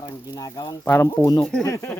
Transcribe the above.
Parang ginagawang Parang puno.